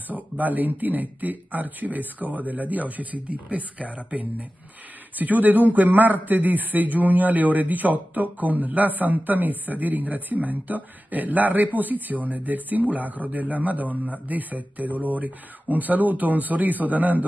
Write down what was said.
Valentinetti, arcivescovo della diocesi di Pescara Penne. Si chiude dunque martedì 6 giugno alle ore 18 con la Santa Messa di ringraziamento e la reposizione del simulacro della Madonna dei Sette Dolori. Un saluto, un sorriso da Nando.